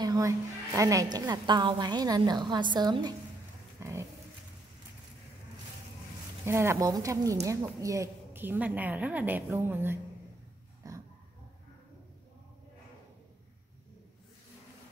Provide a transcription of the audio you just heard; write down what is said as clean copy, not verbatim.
Hoa. Cây này chắc là to quá nên nở hoa sớm này. Đấy. Cái này là 400.000 nhé, một dề kiếm bàn nào rất là đẹp luôn mọi người. Đó.